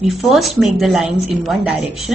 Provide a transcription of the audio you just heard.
We first make the lines in one direction.